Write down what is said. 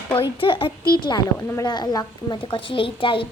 പോയിട്ട് എത്തിയിട്ടില്ലല്ലോ. നമ്മൾ മറ്റേ കുറച്ച് ലേറ്റായി.